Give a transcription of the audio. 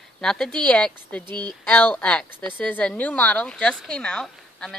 Not the DX, the DLX. This is a new model, just came out.